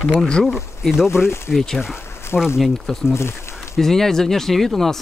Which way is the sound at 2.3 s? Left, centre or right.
Left.